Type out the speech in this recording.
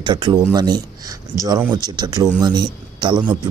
ఉందని, జ్వరం వచ్చేటట్లు ఉందని, తలనొప్పి.